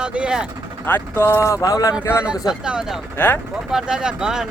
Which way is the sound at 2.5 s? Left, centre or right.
Centre.